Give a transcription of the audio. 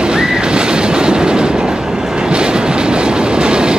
(no speech)